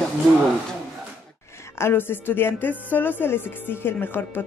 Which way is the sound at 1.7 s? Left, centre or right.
Left.